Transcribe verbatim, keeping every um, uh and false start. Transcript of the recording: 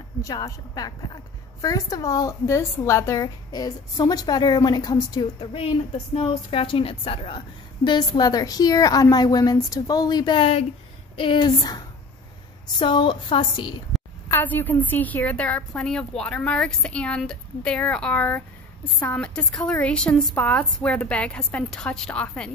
Josh backpack. First of all, this leather is so much better when it comes to the rain, the snow, scratching, et cetera. This leather here on my women's Tivoli bag is so fussy. As you can see here, there are plenty of watermarks and there are some discoloration spots where the bag has been touched often.